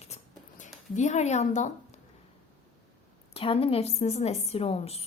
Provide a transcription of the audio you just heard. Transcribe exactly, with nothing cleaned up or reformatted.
Diğer yandan kendi nefsinizin esiri olmuşsunuz.